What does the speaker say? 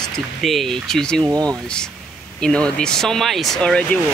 Today, choosing ones. You know, the summer is already.